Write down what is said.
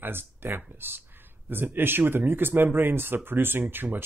as dampness. There's an issue with the mucous membranes, they're producing too much